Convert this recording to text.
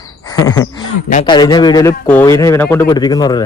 ഞാൻ കഴിഞ്ഞ വീഡിയോയിൽ കോയിനെ ഇവനെ കൊണ്ട് പിടിപ്പിക്കുന്ന പറഞ്ഞില്ല.